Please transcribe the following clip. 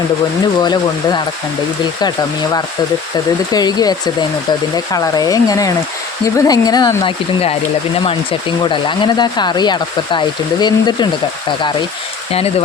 പൊന്നു പോലെ കൊണ്ട് നടക്കണ്ട്. ഇതിൽ കേട്ടോ മീൻ വറുത്തത് ഇട്ടത്. ഇത് കഴുകി വെച്ചതായിരുന്നു കേട്ടോ. ഇതിന്റെ കളറേ എങ്ങനെയാണ്. ഇനിയിപ്പോൾ ഇതെങ്ങനെ നന്നാക്കിയിട്ടും കാര്യമില്ല. പിന്നെ മൺചട്ടിയും കൂടെ അല്ല. അങ്ങനെ ഇതാ കറി അടപ്പത്തായിട്ടുണ്ട്, വെന്തിട്ടുണ്ട് കേട്ടോ കറി. ഞാനിത്.